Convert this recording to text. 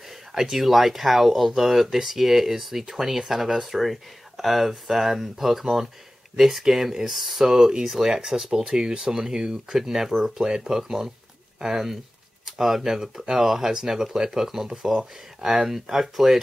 I do like how, although this year is the 20th anniversary of Pokémon, this game is so easily accessible to someone who could never have played Pokémon. Has never played Pokémon before. I've played